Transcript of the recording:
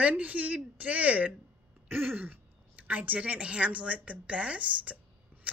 When he did, I didn't handle it the best.